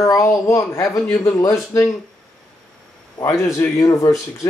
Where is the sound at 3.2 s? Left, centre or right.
Left.